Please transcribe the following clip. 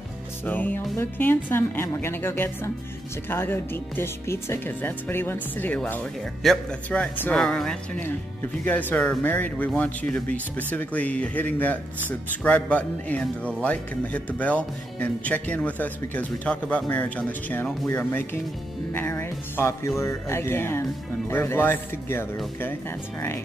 So he'll look handsome, and we're going to go get some Chicago deep dish pizza because that's what he wants to do while we're here. Yep, that's right. So tomorrow afternoon. If you guys are married, we want you to be specifically hitting that subscribe button and the like and hit the bell and check in with us because we talk about marriage on this channel. We are making marriage popular again and live life together, okay? That's right.